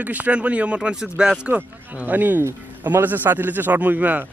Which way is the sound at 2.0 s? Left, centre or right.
Right.